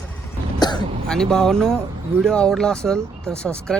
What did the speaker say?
आणि भावांनो, व्हिडिओ आवडला असेल तर सबस्क्राईब.